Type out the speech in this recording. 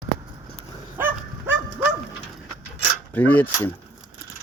Привіт всім.